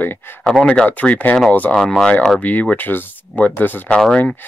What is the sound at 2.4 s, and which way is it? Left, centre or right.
Speech, left.